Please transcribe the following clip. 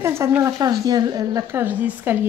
كانت عندنا la cage ديال la cage d'escalier.